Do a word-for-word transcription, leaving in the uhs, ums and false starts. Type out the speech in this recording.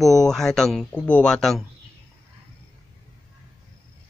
Bô hai tầng, cúp bô ba tầng.